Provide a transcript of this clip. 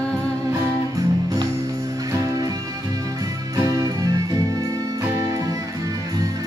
(no speech)